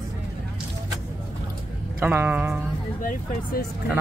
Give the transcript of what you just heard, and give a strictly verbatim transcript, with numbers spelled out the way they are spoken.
टना। इस बार फिर से।